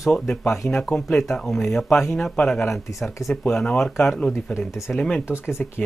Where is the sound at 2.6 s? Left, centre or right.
Left.